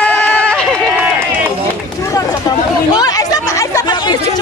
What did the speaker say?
Uy, ay sa.